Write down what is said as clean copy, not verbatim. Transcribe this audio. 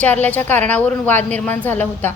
विचारल्याच्या कारणावरून वाद निर्माण झाला होता.